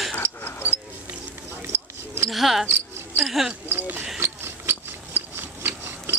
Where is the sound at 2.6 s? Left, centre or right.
Right.